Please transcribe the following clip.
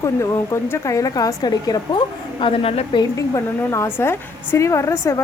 கொஞ்சம் கொஞ்சம் கையில் காசு கிடைக்கிறப்போ அதை நல்லா பெயிண்டிங் பண்ணணும்னு ஆசை. சரி, வர்ற செவ்வாய்.